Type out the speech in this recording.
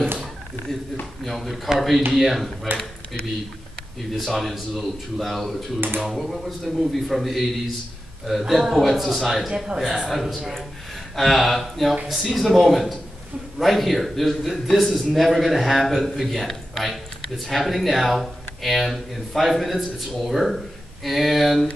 You know, the carpe diem, right? Maybe this audience is a little too loud or too young. What was the movie from the 80s? Dead Poets Society. Dead Poets Society, Yeah, that was great. Seize the moment, right here. This is never going to happen again, right? It's happening now, and in 5 minutes it's over. And